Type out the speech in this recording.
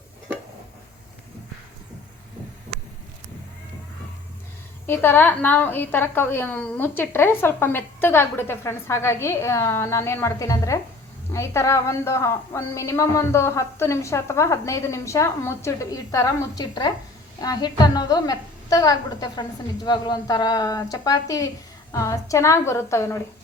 ಈ ಥರ ನಾವು ಈ ಥರ ಮುಚ್ಚಿಟ್ಟರೆ ಸ್ವಲ್ಪ ಮೆತ್ತಗಾಗ್ಬಿಡುತ್ತೆ ಫ್ರೆಂಡ್ಸ್. ಹಾಗಾಗಿ ನಾನೇನು ಮಾಡ್ತೀನಿ ಅಂದರೆ ಈ ಥರ ಒಂದು ಮಿನಿಮಮ್ ಒಂದು 10 ನಿಮಿಷ ಅಥವಾ 15 ನಿಮಿಷ ಈ ಥರ ಮುಚ್ಚಿಟ್ರೆ ಹಿಟ್ಟು ಅನ್ನೋದು ಮೆತ್ತಗಾಗ್ಬಿಡುತ್ತೆ ಫ್ರೆಂಡ್ಸ್. ನಿಜವಾಗ್ಲೂ ಒಂಥರ ಚಪಾತಿ ಚೆನ್ನಾಗಿ ಬರುತ್ತವೆ ನೋಡಿ.